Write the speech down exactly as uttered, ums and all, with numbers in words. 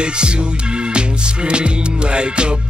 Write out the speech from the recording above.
You, you gon' scream like a.